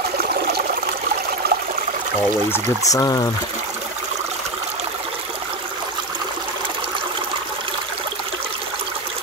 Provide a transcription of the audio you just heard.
Always a good sign.